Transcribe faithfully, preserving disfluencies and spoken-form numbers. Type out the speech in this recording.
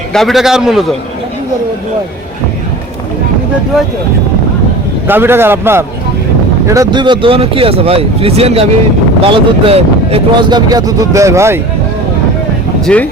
গাভিটা কার মূলত? গাভিটা কার আপনার? এটা দুইবার দোয়ানো কি আছে ভাই? ফ্রিজিয়ান গাভি ভালো দুধ দেয়, এই ক্রস গাভি কি এত দুধ দেয় ভাই? জি।